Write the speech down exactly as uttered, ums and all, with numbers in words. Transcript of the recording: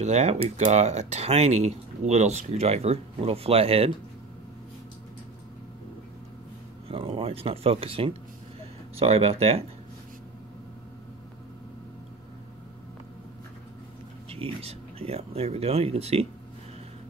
That we've got a tiny little screwdriver, little flathead. I don't know why it's not focusing. Sorry about that. Jeez. Yeah, there we go. You can see.